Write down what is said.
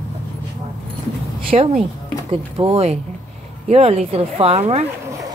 Show me. Good boy. You're a little farmer.